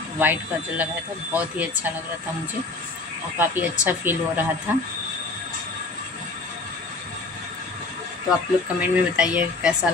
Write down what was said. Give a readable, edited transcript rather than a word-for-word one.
White काजल लगाया था, बहुत ही अच्छा लग रहा था मुझे और काफ़ी अच्छा फील हो रहा था। तो आप लोग कमेंट में बताइए कैसा।